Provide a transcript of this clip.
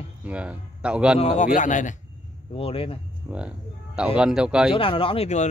Vâng. Tạo gân, tạo viết này này. Gồ lên này. Vâng. Tạo gân theo cây. Chỗ nào nó lõm thì.